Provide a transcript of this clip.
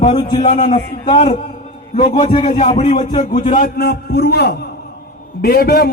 ભરૂચ જિલ્લાના નસીબદાર લોકો છે કે જે આપણી વચ્ચે ગુજરાતના પૂર્વ બે બે.